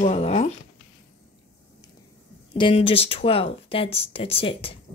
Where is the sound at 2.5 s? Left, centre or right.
Left.